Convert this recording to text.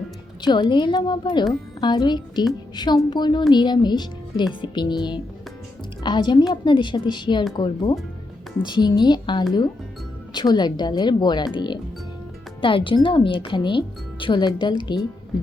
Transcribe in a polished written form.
চলে এলাম আবারও আরও একটি সম্পূর্ণ নিরামিষ রেসিপি নিয়ে। আজ আমি আপনাদের সাথে শেয়ার করব ঝিঙে আলু ছোলার ডালের বড়া দিয়ে। তার জন্য আমি এখানে ছোলার ডালকে